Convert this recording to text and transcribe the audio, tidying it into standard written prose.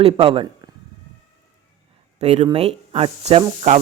பெருமை, அச்சம்,